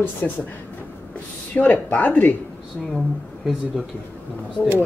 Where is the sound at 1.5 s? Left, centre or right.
Left.